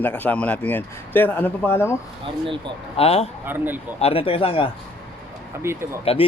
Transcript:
Nakasama natin ngayon. Sir, ano pa pangalan mo? Arnel po. Ah? Arnel po. Arnel, taga saan ka? Cavite po. Cavite.